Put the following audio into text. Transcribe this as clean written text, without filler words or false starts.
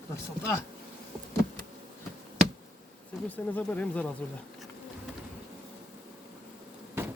Красота. Це ми все не заберемо зараз, Оля.